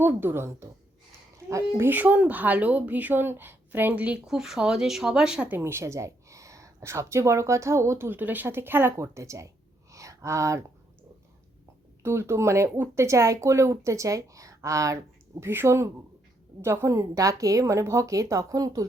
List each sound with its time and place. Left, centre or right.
0.0 s a woman's voice: right
1.9 s speech: right
4.3 s speech: centre
5.5 s speech: right
8.2 s speech: right
9.9 s a sound: right
12.0 s a woman's voice: right
15.4 s a woman's voice: right